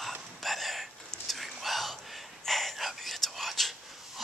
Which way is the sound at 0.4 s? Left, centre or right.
Centre.